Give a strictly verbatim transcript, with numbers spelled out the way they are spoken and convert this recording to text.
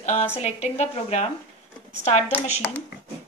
Uh, selecting the program, start the machine.